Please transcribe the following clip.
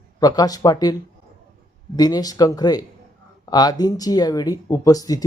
प्रकाश पाटील, दिनेश कंखरे आदींची यावेळी उपस्थिती.